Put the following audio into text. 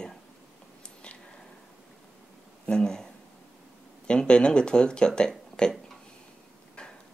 ហ្នឹងហើយ។ អញ្ចឹងពេលហ្នឹងវាធ្វើចតិកិច្ច។